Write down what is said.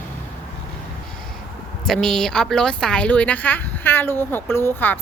จะมีออฟโรดสายลุยนะคะ 5 รู 6 รูขอบ